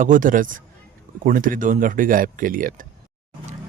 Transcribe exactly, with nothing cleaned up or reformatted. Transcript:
अगोदरच कोणीतरी दोन गाठोडी गायब केली आहेत.